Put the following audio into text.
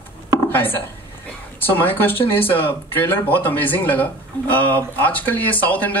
Hi. Sir. So my question is, trailer बहुत amazing लगा। आजकल ये साउथ।